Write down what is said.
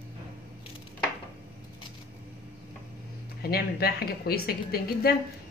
هنعمل بقى حاجة كويسة جدا جدا.